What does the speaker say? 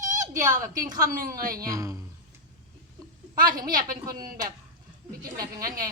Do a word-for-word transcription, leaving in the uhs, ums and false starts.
ดเดียวแบบกินคำนึงอะไรอย่างเงี้ย อืม ป้าถึงไม่อยากเป็นคนแบบไปกินแบบอย่างนั้นไง